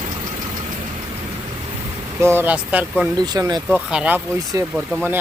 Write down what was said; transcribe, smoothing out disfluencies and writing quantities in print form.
তো রাস্তার কন্ডিশন এত খারাপ হয়েছে বর্তমানে।